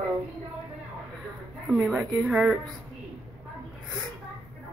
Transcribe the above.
I mean, like, it hurts.